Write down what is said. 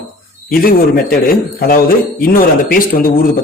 இது ஒரு மெத்தடு. அதாவது இன்னொரு அந்த பேஸ்ட் வந்து ஊறுது.